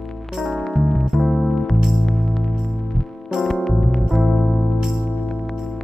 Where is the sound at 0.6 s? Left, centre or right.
Centre.